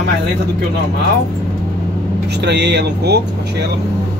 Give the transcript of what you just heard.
Mais lenta do que o normal. Estranhei ela um pouco, achei ela.